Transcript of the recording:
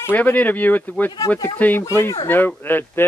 We have an interview with the team, please. No, that.